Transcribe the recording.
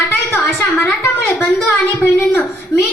तो अशा मराठामुळे बंधू आणि बहिणींनो, मी.